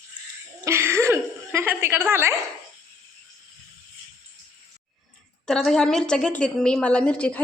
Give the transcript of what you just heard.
तिकड झालाय. तर आता ह्या मिरच्या घेतलीत मी, मला मिरची.